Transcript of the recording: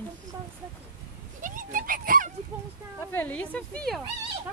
Tá feliz, Sofia?